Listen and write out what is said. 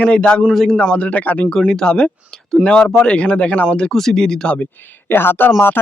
এই দাগ অনুযায়ী কিন্তু আমাদের এটা কাটিং করে নিতে হবে। তো নেওয়ার পর এখানে দেখেন আমাদের কুচি দিয়ে দিতে হবে। এই হাতার মাথা।